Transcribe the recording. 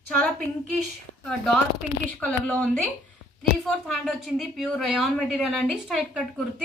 చాలా pinkish, dark pinkish colour లో ఉంది. 3/4 హ్యాండ్ వచ్చింది. Pure rayon material అండి. Straight cut kurti.